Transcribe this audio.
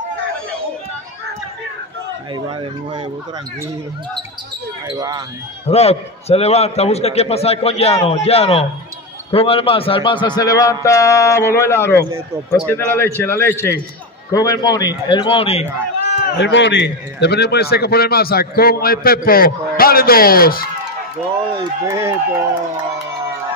Ahí va de nuevo, tranquilo. Ahí va. Rock se levanta, busca qué pasar con Llano. Llano con Almanza. Almanza se levanta, voló el aro. Lo tiene la leche, la leche. Con el Moni, el Moni, el Moni. Defendiendo muy cerca por el Maza con el Pepo. Vale dos. Gol del Pepo.